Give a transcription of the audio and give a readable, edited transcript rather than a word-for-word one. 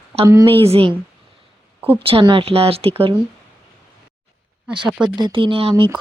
Amazing. खूप छान वाटलं आरती करून. अशा पद्धतीने आम्ही.